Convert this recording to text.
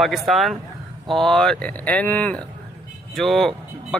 पाकिस्तान। और इन जो।